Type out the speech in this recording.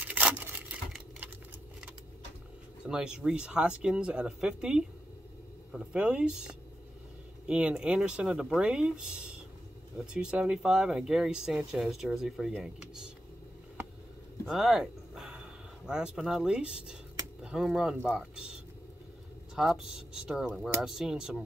It's a nice Rhys Hoskins at a 50 for the Phillies. Ian Anderson of the Braves, a 275, and a Gary Sanchez jersey for the Yankees. All right, last but not least, the home run box. Topps Sterling, where I've seen some